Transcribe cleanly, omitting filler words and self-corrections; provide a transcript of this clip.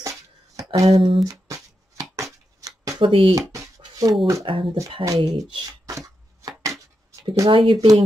For the Fool and the Page. Because are you being